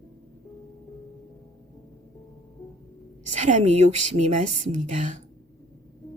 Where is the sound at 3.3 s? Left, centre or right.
Right.